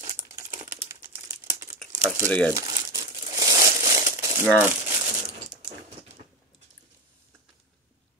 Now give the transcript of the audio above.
That's pretty good. Now,